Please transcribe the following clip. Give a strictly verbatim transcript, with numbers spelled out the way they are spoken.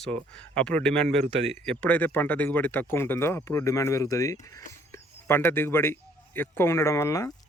So అప్పుడు demand పెరుగుతుంది. ఎప్పుడైతే పంట దిగుబడి తక్కువ ఉంటుందో అప్పుడు డిమాండ్ పెరుగుతుంది. పంట దిగుబడి ఎక్కువ ఉండడం వలన.